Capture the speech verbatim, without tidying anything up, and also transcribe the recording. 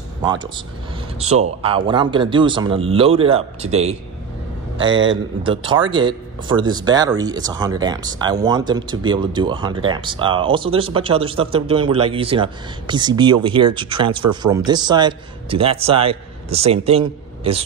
Modules. So uh, what I'm gonna do is I'm gonna load it up today, and the target for this battery is a hundred amps. I want them to be able to do a hundred amps. Uh, also, there's a bunch of other stuff that we're doing. We're like using a P C B over here to transfer from this side to that side. The same thing is